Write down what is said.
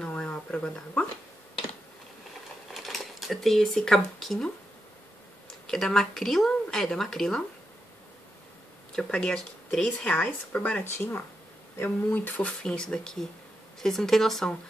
Não é uma prova d'água. Eu tenho esse cabuquinho, que é da Macrilan. É, da Macrilan. Que eu paguei acho que R$3, super baratinho, ó. É muito fofinho isso daqui. Vocês não têm noção.